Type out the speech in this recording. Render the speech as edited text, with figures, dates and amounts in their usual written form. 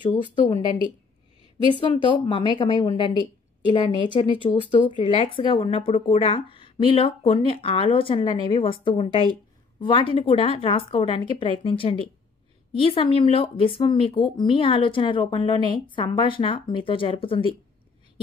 చూస్తూ ఉండండి. విశ్వంతో మమేకమై ఉండండి. ఇలా నేచర్ని చూస్తూ రిలాక్స్గా ఉన్నప్పుడు కూడా మీలో కొన్ని ఆలోచనలు అనేవి వస్తూ ఉంటాయి. వాటిని కూడా రాసుకోవడానికి ప్రయత్నించండి. ఈ సమయంలో విశ్వం మీకు మీ ఆలోచన రూపంలోనే సంభాషణ మీతో జరుపుతుంది.